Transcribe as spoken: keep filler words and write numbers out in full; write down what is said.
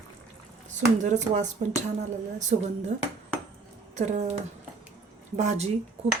सुंदरच वास पण छान आलेला आहे, सुगंध. तर भाजी खूप.